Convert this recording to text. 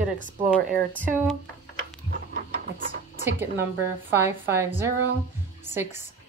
Explore Air 2. It's ticket number 5506.